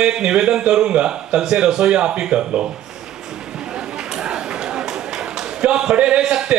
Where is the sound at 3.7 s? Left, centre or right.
Centre.